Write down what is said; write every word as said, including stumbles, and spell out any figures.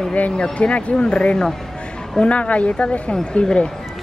Navideños. Tiene aquí un reno, una galleta de jengibre.